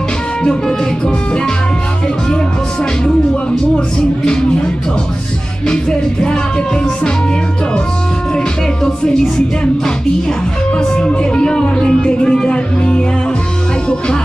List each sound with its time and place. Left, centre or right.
0.4 s speech: left
3.7 s music: centre
5.7 s speech: left
11.0 s speech: left